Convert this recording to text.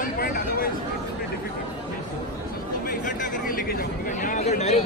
Point, otherwise it will be difficult. सबको मैं इकट्ठा करके लेके जाऊंगा। यहाँ अगर डायरेक्ट।